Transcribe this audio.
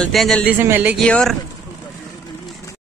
चलते हैं जल्दी से मेले की ओर।